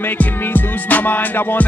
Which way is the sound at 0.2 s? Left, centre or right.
Left.